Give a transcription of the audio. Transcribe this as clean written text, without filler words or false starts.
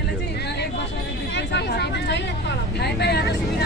चाहिँ एक वर्ष।